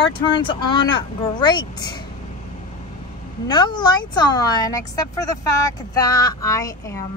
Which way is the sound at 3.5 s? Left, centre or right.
Centre.